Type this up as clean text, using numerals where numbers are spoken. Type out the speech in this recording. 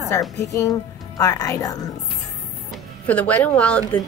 Start picking our items. For the Wet n Wild, the